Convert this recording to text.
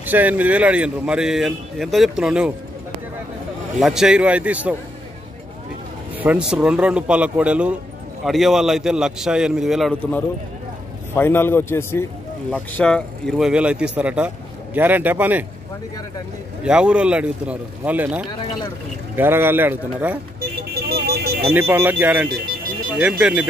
1,08,000 అడిగినారు. మరి ఎంత చెప్తున్నావు నువ్వు? 1,20,000 అయితే ఇస్తావు. ఫ్రెండ్స్, రెండు రెండు పళ్ళ కోడెలు అడిగే వాళ్ళు అయితే 1,08,000 అడుగుతున్నారు. ఫైనల్గా వచ్చేసి 1,20,000 అయితే ఇస్తారట. గ్యారంటీ పని? యా ఊరు వాళ్ళు అడుగుతున్నారు? వాళ్ళేనా? బేరగాళ్ళే అడుగుతున్నారా? అన్ని పనులకు గ్యారంటీ. ఏం పేరు నీ?